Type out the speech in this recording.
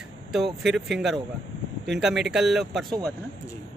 तो फिर फिंगर होगा। तो इनका मेडिकल परसों हुआ था ना? जी।